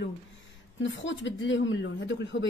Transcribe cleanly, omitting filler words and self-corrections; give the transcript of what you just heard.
اللون، تنفخوا تبدل ليهم اللون هذوك الحبيبات.